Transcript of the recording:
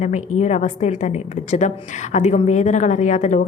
ഈ ഒരു അവസ്ഥയിൽ തന്നെ വിളിച്ചത്. അധികം വേദനകളറിയാത്ത ലോക.